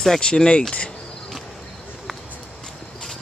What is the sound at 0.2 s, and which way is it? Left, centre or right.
Speech, left.